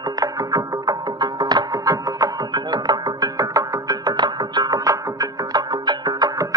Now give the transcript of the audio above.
(no speech)